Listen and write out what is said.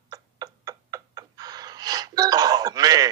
Oh, man.